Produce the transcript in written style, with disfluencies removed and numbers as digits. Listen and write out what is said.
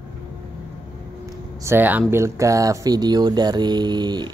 Saya ambil ke video dari.